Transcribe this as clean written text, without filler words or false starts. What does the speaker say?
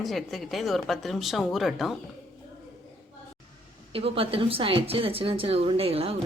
எடுத்துக்கிட்டேன். இது ஒரு 10 நிமிஷம் ஊறட்டும். இப்போ 10 நிமிஷம் ஆயிடுச்சு. இதை சின்ன சின்ன உருண்டைகளாக.